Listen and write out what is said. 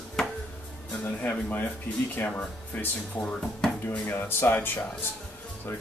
And then having my FPV camera facing forward and doing side shots. So I